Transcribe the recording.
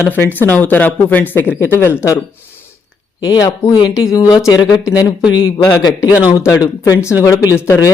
తన ఫ్రెండ్స్ నవ్వుతారు. అప్పు ఫ్రెండ్స్ దగ్గరికి అయితే వెళ్తారు. ఏ అప్పు ఏంటి నువ్వు చీర కట్టిందని గట్టిగా నవ్వుతాడు. ఫ్రెండ్స్ని కూడా పిలుస్తారు.